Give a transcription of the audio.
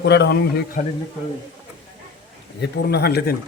कुऱ्हाड हाणून हे खाली हे पूर्ण हाणले त्यांनी.